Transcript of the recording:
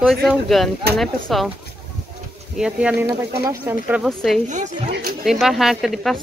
Coisa orgânica, né, pessoal? E a tia Nina vai estar mostrando pra vocês. Tem barraca de